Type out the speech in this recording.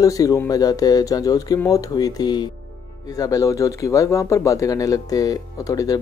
उसी रूम में जाते हैं जहाँ जॉर्ज की मौत हुई थी। इजाबेल और जॉर्ज की वाइफ वहाँ पर बातें करने लगते और थोड़ी देर।